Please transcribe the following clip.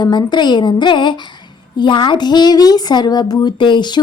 ಮಂತ್ರ ಏನಂದರೆ, ಯಾದೇವಿ ಸರ್ವಭೂತೇಷು.